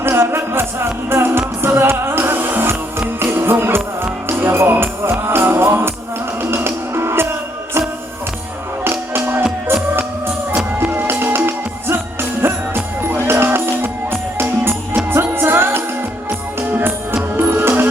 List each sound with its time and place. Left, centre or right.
0.0 s music: right